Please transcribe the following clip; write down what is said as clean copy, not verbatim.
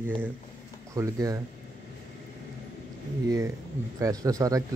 ये खुल गया है। ये वैसे सारा।